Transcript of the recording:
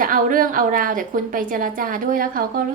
จะเอาเรื่องเอาราวแต่คุณไปเจรจาด้วยแล้วเขาก็รู้